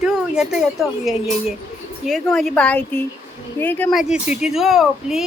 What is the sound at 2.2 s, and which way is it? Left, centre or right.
A woman's voice, centre.